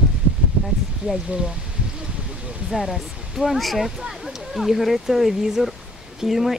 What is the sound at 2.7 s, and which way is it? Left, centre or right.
Speech, centre.